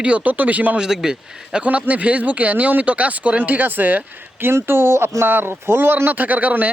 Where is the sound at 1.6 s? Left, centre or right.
Right.